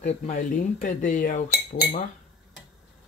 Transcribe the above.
Cât mai limpede iau spuma.